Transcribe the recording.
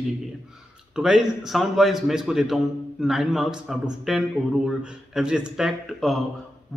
दी गई है। तो guys sound wise मैं इसको देता हूँ 9 marks out of 10 overall average aspect.